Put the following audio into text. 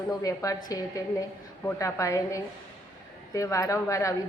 વેપાર છે તેમને મોટા પાયે તે વારંવાર આવી.